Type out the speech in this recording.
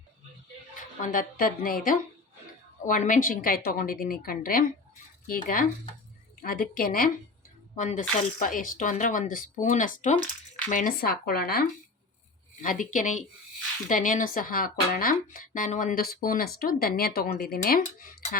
ಒಂದು 10-15 ಒಣಮೆಣ್ಸಿನ್ಕಾಯಿ ತೊಗೊಂಡಿದ್ದೀನಿ ಕಣ್ರಿ. ಈಗ ಅದಕ್ಕೇ ಒಂದು ಸ್ವಲ್ಪ, ಎಷ್ಟು ಅಂದರೆ ಒಂದು ಸ್ಪೂನಷ್ಟು ಮೆಣಸು ಹಾಕ್ಕೊಳ್ಳೋಣ. ಅದಕ್ಕೇ ಧನಿಯಾನು ಸಹ ಹಾಕ್ಕೊಳ್ಳೋಣ. ನಾನು ಒಂದು ಸ್ಪೂನಷ್ಟು ಧನಿಯಾ ತೊಗೊಂಡಿದ್ದೀನಿ.